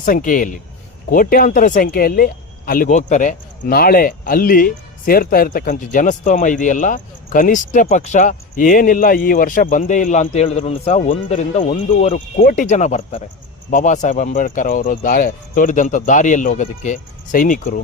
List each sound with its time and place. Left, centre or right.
0.0 s speech: left